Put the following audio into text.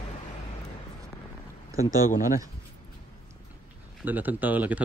Thân tơ của nó đây. Đây là thân tơ, là cái thân.